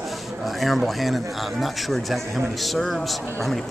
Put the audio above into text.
Aaron Bohannon, I'm not sure exactly how many serves or how many